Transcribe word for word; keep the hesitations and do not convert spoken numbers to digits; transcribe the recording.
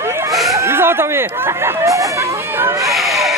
いいぞ、トミー。